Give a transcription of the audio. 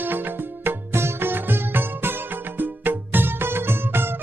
(no speech)